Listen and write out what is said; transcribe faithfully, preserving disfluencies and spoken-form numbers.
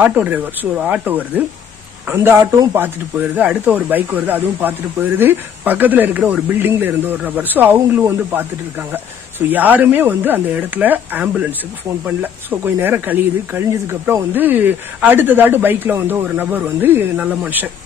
Auto driver. So ஒரு auto வருது, அந்த ஆட்டோவும் பார்த்துட்டு போயிருது. அடுத்த ஒரு பைக் வருது, அதுவும் பார்த்துட்டு போயிருது. பக்கத்துல இருக்கிற ஒரு பில்டிங்ல இருந்த ஒரு நபர், ஸோ அவங்களும் வந்து பார்த்துட்டு இருக்காங்க. ஸோ யாருமே வந்து அந்த இடத்துல ஆம்புலன்ஸுக்கு ஃபோன் பண்ணல. ஸோ கொஞ்ச நேரம் கழியுது. கழிஞ்சதுக்கு அப்புறம் வந்து அடுத்ததாட்டு பைக்ல வந்து ஒரு நபர் வந்து நல்ல மனுஷன்.